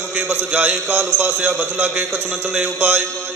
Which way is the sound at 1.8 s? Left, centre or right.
Right.